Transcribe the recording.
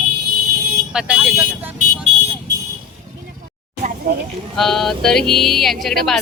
पतंजलीचा. तर ही यांच्याकडे.